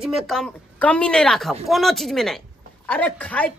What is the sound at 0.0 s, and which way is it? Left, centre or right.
A woman's voice, centre.